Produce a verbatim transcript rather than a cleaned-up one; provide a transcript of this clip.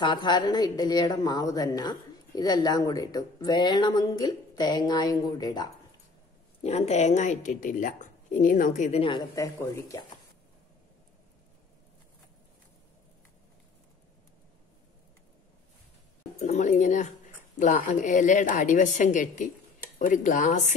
സാധാരണ ഇഡ്ഡലിയുടെ മാവ് തന്നെ. ഇതെല്ലാം കൂടി ഇട്ടു. വേണമെങ്കിൽ തേങ്ങായും കൂടി ഇടാം. ഞാൻ തേങ്ങ ഇട്ടിട്ടില്ല. ഇനി നമുക്ക് ഇതിനകത്തേക്ക് ഒഴിക്കാം. നമ്മളിങ്ങനെ ഗ്ലാ ഇലയുടെ അടിവശം കെട്ടി ഒരു ഗ്ലാസ്.